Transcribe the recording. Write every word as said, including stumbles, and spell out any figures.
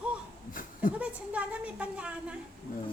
แต่พระเวสสันดรถ้ามีปัญญานะ เออ